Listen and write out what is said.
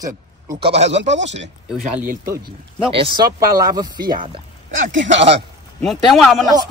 O cabo rezando pra você. Eu já li ele todinho. Não. É só palavra fiada. Aqui, ó. Não tem uma alma nas